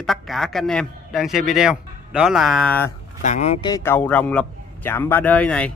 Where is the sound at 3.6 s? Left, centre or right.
Centre.